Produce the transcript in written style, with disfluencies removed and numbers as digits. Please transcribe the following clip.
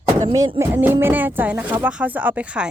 แต่ไม่อันนี้ไม่แน่ใจนะคะ ว่าเขาจะเอาไปขาย